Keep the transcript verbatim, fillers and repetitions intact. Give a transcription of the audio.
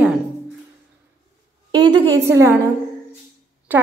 ആണ്. ഏത് കേസിലാണ്?